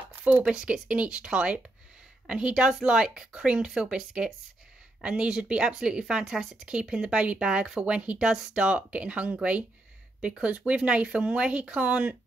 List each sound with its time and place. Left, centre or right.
0.1 s a woman's voice: right